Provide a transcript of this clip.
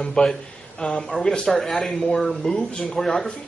But are we going to start adding more moves and choreography?